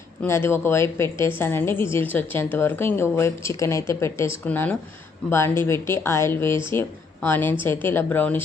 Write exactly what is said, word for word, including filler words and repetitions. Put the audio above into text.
ఇంకా అది ఒకవైపు పెట్టేశానండి విజిల్స్ వచ్చేంత వరకు. ఇంకొకవైపు చికెన్ అయితే పెట్టేసుకున్నాను. బాండి పెట్టి ఆయిల్ వేసి ఆనియన్స్ అయితే ఇలా బ్రౌనిష్.